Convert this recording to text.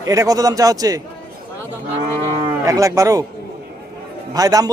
এটা কত দাম চা হচ্ছে? 1,12,000। ভাই দাম।